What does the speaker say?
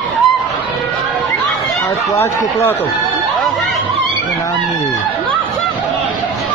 عندكم بلاطو. نعم.